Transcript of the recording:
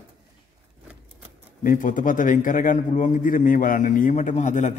මේ පොතපත වෙන් කරගන්න පුළුවන් විදිහට මේ බලන්න නියමටම හදලා.